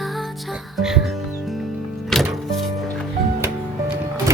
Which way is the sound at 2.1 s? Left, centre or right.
Centre.